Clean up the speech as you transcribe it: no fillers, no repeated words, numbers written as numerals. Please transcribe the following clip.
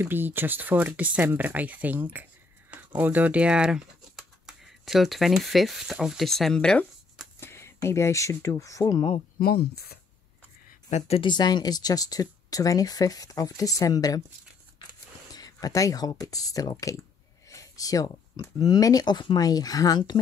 Be just for December, I think. Although they are till 25th of December. Maybe I should do full month. But the design is just to 25th of December. But I hope it's still okay. So many of my handmade